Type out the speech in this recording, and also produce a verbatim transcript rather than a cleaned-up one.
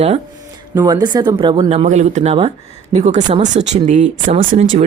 నువ్వు వంద శాతం ప్రభువుని నమ్మగలుగుతున్నావా? నీకు ఒక సమస్య వచ్చింది, సమస్య నుంచి.